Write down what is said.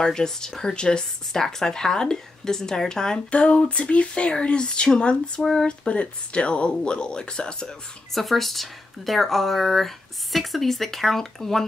Largest purchase stacks I've had this entire time. Though, to be fair, it is 2 months worth, but it's still a little excessive. So first, there are 6 of these that count, one